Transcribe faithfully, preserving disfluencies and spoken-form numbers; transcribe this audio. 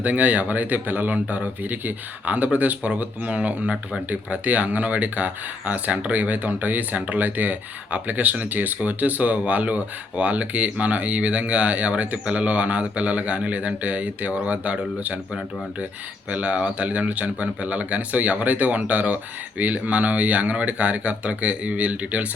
విధంగా ఎవరైతే పిల్లలు ఉంటారో వీరికి ఆంధ్రప్రదేశ్ ప్రభుత్వంలో ఉన్నటువంటి ప్రతి అంగన్వాడీ కా సెంటర్ ఏవైతే ఉంటాయో ఈ సెంటర్లో అయితే అప్లికేషన్ చేసుకోవచ్చు. సో వాళ్ళు వాళ్ళకి మన ఈ విధంగా ఎవరైతే పిల్లలు అనాథ పిల్లలు కానీ, లేదంటే ఈ తీవ్రవాద దాడుల్లో చనిపోయినటువంటి పిల్ల తల్లిదండ్రులు చనిపోయిన పిల్లలు కానీ, సో ఎవరైతే ఉంటారో వీళ్ళు మనం ఈ అంగన్వాడీ కార్యకర్తలకి వీళ్ళ డీటెయిల్స్.